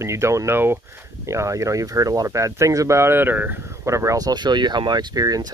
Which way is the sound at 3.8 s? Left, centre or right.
Right.